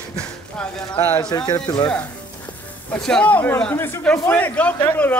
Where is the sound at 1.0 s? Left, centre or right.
Left.